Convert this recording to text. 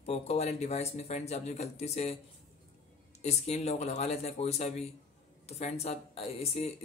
Poco वाले device में friends आप जो गलती से स्क्रीन लॉक लगा लेते हैं कोई सा भी, तो फ्रेंड्स आप इसी।